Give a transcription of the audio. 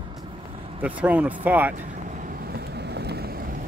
The Throne of Thought.